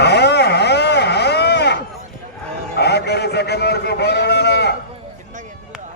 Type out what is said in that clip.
ఆఖరి సెకండ్ వరకు పోరాడాలా.